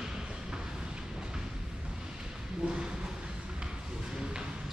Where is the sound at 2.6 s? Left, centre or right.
Right.